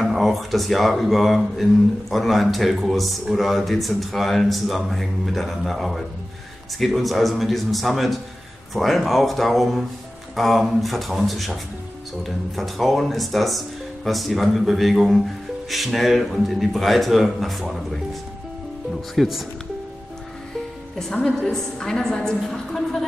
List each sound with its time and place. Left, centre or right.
0.0 s speech: centre
21.4 s a woman's voice: centre